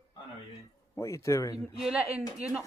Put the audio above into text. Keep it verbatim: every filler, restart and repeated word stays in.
I know what you mean. What are you doing? You, you're letting, you're not.